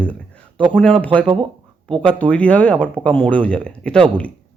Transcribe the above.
দেবে। তখনই আমরা ভয় পাবো, পোকা তৈরি হবে, আবার পোকা মরেও যাবে, এটাও বলি।